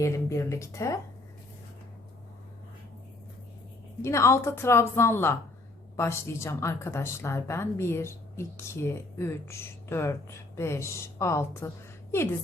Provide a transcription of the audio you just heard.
Birlikte. Yine alta trabzanla başlayacağım arkadaşlar ben. 1, 2, 3, 4, 5, 6, 7.